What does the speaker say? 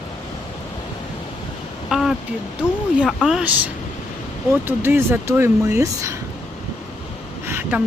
А піду я аж отуди за той мис. Там.